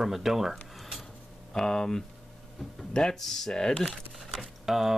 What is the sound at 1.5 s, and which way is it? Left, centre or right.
Speech, centre.